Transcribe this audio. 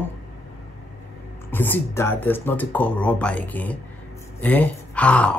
Is it that there's nothing called rubber again? Eh? How?